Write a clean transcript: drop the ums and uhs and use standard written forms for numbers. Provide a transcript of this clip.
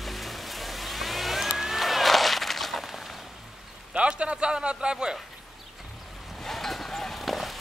Дай още назад на драйвоя.